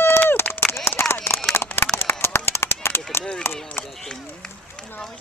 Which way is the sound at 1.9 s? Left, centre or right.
Left.